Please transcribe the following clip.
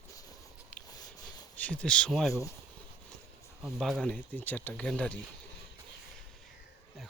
শীতের সময়ও আমার বাগানে 3-4টা গ্যান্ডারি।